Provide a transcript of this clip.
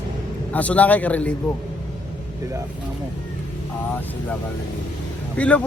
Ah, so na kay karelibo. Sila ako mo. Ah, sila karelibo. Pila.